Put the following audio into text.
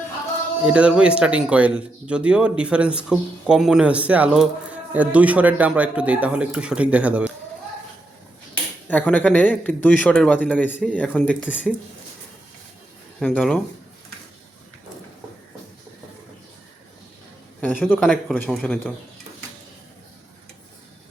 এটা ধরবো starting coil, যদিও ডিফারেন্স খুব কম মনে হচ্ছে। আলো দুই শটেরটা আমরা একটু দিই, তাহলে একটু সঠিক দেখা যাবে। এখন এখানে একটি দুই শটের বাতি লাগাইছি, এখন দেখতেছি। হ্যাঁ ধরো, হ্যাঁ শুধু কানেক্ট করে, সমস্যা নেই তো।